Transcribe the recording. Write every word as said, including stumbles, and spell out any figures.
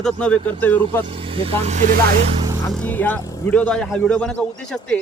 मदत नव्हे कर्तव्य रूपात हे काम केलेलं आहे. आमची ह्या व्हिडिओद्वारे हा व्हिडिओ बनवण्याचा उद्देश असते.